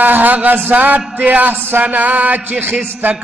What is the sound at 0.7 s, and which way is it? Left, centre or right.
Speech, right.